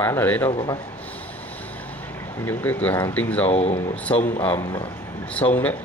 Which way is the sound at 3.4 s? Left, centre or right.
Left.